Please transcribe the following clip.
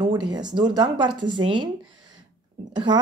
Nodig is. Door dankbaar te zijn, ga